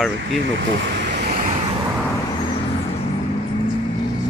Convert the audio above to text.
Árvore aqui, meu povo.